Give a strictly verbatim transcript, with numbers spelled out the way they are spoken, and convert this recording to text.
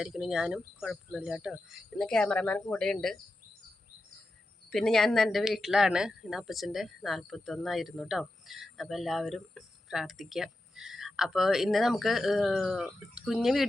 ഞാനും കുഴപ്പമൊന്നുമില്ല കേട്ടോ. ഇന്ന് ക്യാമറമാൻ കൂടെയുണ്ട്. പിന്നെ ഞാൻ ഇന്ന് എന്റെ വീട്ടിലാണ്. ഇന്ന് അപ്പച്ചന്റെ നാൽപ്പത്തൊന്നായിരുന്നു കേട്ടോ. അപ്പോൾ എല്ലാവരും പ്രാർത്ഥിക്കുക. അപ്പോൾ ഇന്ന് നമുക്ക് കുഞ്ഞു വീഡിയോ.